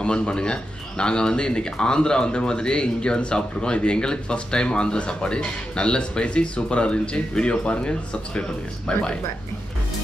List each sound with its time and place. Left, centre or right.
0.0 s speech: centre